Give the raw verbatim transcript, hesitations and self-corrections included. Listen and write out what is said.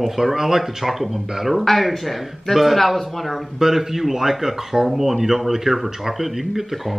Flavor. I like the chocolate one better. I do too. That's but, what I was wondering. But if you like a caramel and you don't really care for chocolate, you can get the caramel.